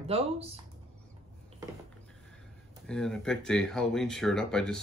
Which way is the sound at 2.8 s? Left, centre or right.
Centre.